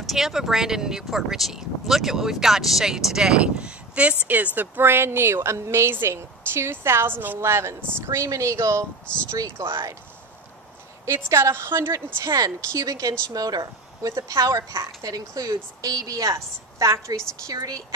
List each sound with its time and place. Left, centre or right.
0.0 s speech: centre; by 4.2 s right
4.6 s speech: right
7.3 s speech: right
9.1 s speech: centre
9.4 s speech: right
11.1 s speech: right
11.9 s a woman's voice: right
13.3 s a woman's voice: right
15.0 s a woman's voice: right
17.5 s a woman's voice: right